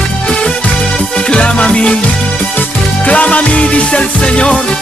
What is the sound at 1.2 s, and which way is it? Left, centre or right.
Music, left.